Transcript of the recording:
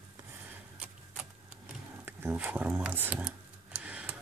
Информация.